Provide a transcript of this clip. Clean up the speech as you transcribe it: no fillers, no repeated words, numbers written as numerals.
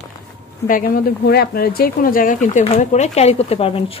ব্যাগের মধ্যে ভরে আপনারা যে কোনো জায়গায় কিন্তু এভাবে করে ক্যারি করতে পারবেন।